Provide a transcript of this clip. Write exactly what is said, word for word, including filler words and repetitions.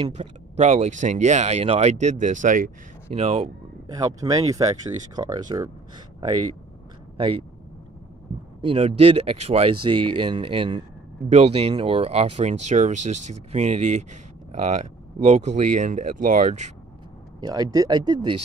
Proud, like saying, yeah, you know, I did this. I, you know, helped to manufacture these cars, or I, I, you know, did X Y Z in, in building or offering services to the community, uh, locally and at large. You know, I did, I did these.